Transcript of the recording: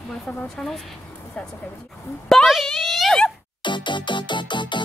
Both of our channels, if that's okay with you. Bye!